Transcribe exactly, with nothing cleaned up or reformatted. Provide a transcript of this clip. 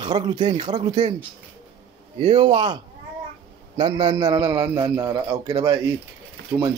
خرج له تاني، خرج له تاني، اوعى. نا نا نا نا نا نا نا أو كده بقى إيه، توم.